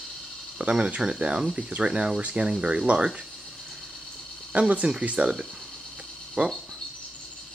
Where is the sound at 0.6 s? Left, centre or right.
Right.